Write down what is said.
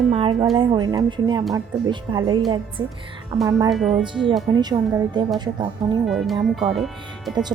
মার গলায় হরিনাম শুনে আমার তো বেশ ভালোই লাগছে। আমার মা রোজই যখনই সন্ধ্যা দিতে বসে তখনই হরিনাম করে। এটা।